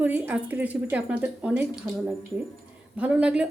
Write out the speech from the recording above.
করি আজকের রেসিপিটি আপনাদের অনেক ভালো লাগবে। ভালো লাগলে